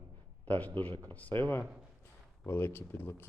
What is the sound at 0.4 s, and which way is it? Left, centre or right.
Speech, left.